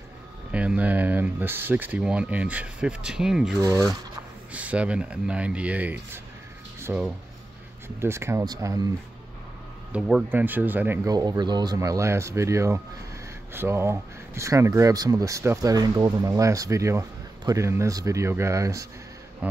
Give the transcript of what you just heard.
And then the 61-inch 15 drawer, $798. So some discounts on the workbenches. I didn't go over those in my last video. So just trying to grab some of the stuff that I didn't go over in my last video, put it in this video, guys.